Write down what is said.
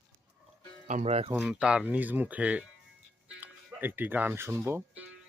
আমরা এখন তার নিজ মুখে একটি গান শুনব।